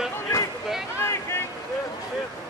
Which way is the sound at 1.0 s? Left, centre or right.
Left.